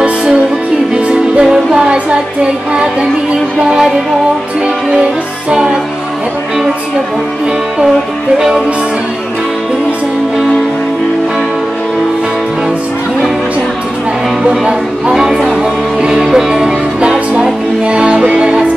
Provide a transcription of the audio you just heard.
So accusing their eyes like they have any right at all to criticize. Hypocrites, you're all here for the very same reason. 'Cause you can't jump to track what eyes on people, and life's like an hourglass.